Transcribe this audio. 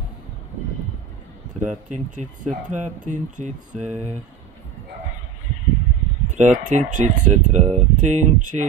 Tratinčice, tratinčice. Tratinčice, tratinčice.